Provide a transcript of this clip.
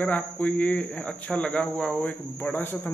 अगर आपको ये अच्छा लगा हुआ हो, एक बड़ा सा।